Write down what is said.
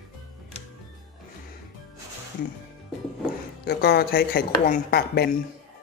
แล้วก็ใช้ไขควงปากแบน